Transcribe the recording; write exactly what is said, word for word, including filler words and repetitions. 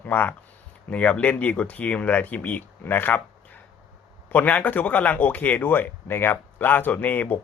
มากๆนะครับเล่นดีกว่าทีมหลายทีมอีกนะครับ ผลงานก็ถือว่ากำลังโอเคด้วยนะครับล่าสุดนี่บุก